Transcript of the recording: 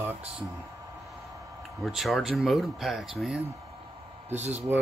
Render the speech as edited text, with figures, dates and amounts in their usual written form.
And we're charging modem packs, man. This is what